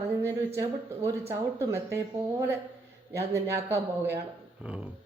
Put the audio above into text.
ഒരു ചവിട്ട് മെത്തയെ പോലെ ഞാൻ നിന്നെ ആക്കാൻ പോവുകയാണ്.